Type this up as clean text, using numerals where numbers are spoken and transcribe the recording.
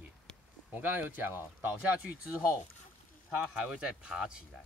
我刚刚有讲哦，倒下去之后，它还会再爬起来。